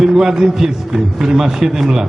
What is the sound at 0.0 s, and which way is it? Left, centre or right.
Speech, centre.